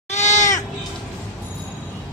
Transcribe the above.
(no speech)